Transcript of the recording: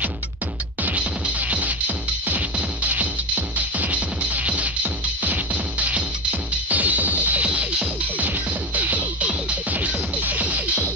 (no speech)